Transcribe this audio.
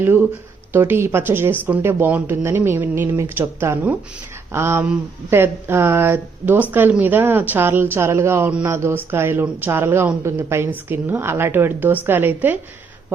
తోటి ఈ పచ్చడి చేసుకుంటే బాగుంటుందని నేను మీకు చెప్తాను. దోసకాయల మీద చారలు చారలుగా ఉన్న దోసకాయలు, చారలుగా ఉంటుంది పైన స్కిన్, అలాంటి దోసకాయలు అయితే.